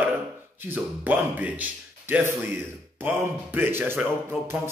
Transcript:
She's a bum bitch. Definitely is. Bum bitch. That's right. Oh, no punk.